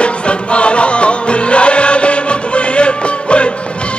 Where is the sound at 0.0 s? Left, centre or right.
Left.